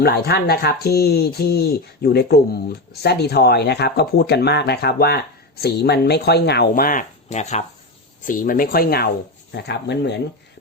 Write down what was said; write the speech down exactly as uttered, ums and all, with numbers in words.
หลายท่านนะครับที่ที่อยู่ในกลุ่ม Z D Toy นะครับก็พูดกันมากนะครับว่าสีมันไม่ค่อยเงามากนะครับ สีมันไม่ค่อยเงานะครับเหมือนเหมือน